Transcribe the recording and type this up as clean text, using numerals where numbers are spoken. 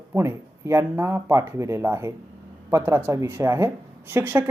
पुणे यांना पाठविलेला आहे. पत्राचा विषय आहे शिक्षक.